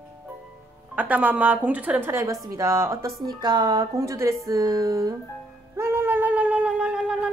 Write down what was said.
아따마마 공주처럼 차려입었습니다. 어떻습니까? 공주 드레스. 랄랄랄랄랄랄랄랄랄.